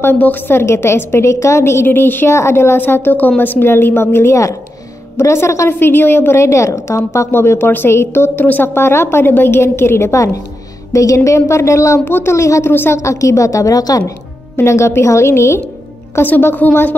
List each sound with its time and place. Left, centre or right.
0.2 s a woman's voice: left
0.6 s a woman's voice: left
2.3 s a woman's voice: left
5.7 s a woman's voice: left
7.2 s a woman's voice: left
10.1 s a woman's voice: left
12.1 s a woman's voice: left
12.4 s a woman's voice: left
12.6 s a woman's voice: left
12.9 s a woman's voice: left
14.6 s a woman's voice: left
16.2 s a woman's voice: left